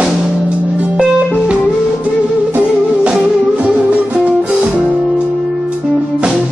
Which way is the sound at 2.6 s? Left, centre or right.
Centre.